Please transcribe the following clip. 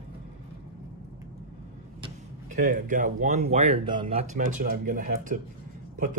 Okay, I've got one wire done, not to mention I'm gonna have to put